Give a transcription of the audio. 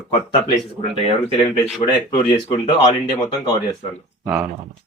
కొత్త ప్లేసెస్ కూడా ఉంటాయి, ఎవరికి తెలియని ప్లేసెస్ కూడా ఎక్స్ప్లోర్ చేసుకుంటూ ఆల్ ఇండియా మొత్తం కవర్ చేస్తాను. అవునవును.